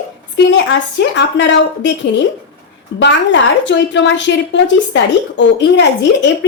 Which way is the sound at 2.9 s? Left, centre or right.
Left.